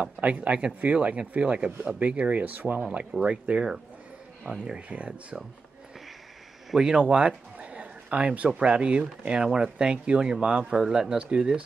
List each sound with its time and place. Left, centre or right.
0.0 s speech: right
6.7 s speech: centre
7.0 s a sound: right
8.5 s speech: right